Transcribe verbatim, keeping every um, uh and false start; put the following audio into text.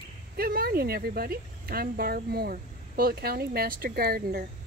Good morning, everybody. I'm Barb Moore, Bullitt County Master Gardener.